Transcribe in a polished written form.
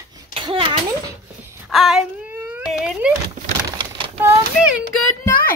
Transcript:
Climbing. I'm in. Good night.